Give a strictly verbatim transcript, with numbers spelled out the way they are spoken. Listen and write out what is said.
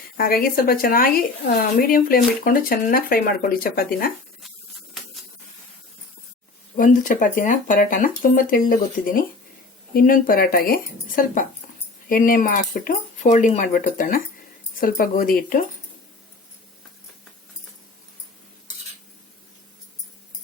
ಹಾಗಾಗಿ ಸ್ವಲ್ಪ ಚೆನ್ನಾಗಿ ಮೀಡಿಯಂ ಫ್ಲೇಮ್ ಇಟ್ಕೊಂಡು ಚೆನ್ನಾಗಿ ಫ್ರೈ ಮಾಡ್ಕೊಳ್ಳಿ ಚಪಾತಿನ. ಒಂದು ಚಪಾತಿನ ಪರಾಟನ ತುಂಬ ತೆಳ್ಳಗೆ ಗೊತ್ತಿದ್ದೀನಿ. ಇನ್ನೊಂದು ಪರಾಟಾಗೆ ಸ್ವಲ್ಪ ಎಣ್ಣೆ ಹಾಕ್ಬಿಟ್ಟು ಫೋಲ್ಡಿಂಗ್ ಮಾಡಿಬಿಟ್ಟು ಒತ್ತೋಣ. ಸ್ವಲ್ಪ ಗೋಧಿ ಹಿಟ್ಟು.